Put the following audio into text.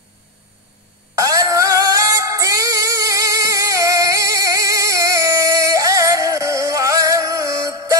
التي أنعمت.